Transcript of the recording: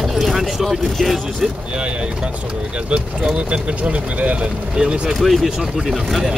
You can't stop it with gas, is it? Yeah, you can't stop it with gas, but we can control it with L and Yeah, with maybe it's not good enough. Huh?